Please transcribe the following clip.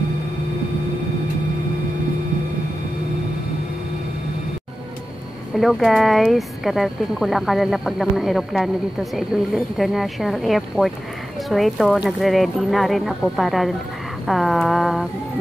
Hello guys, kararating ko lang, kalalapag lang ng eroplano dito sa Iloilo International Airport. So ito, nagre-ready na rin ako para